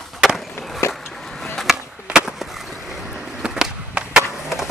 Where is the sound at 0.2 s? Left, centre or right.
Centre.